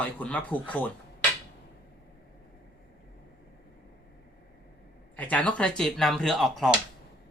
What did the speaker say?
อยขุนมาผูกโคน อาจารย์นกกระจิบนำเรือออกคลอง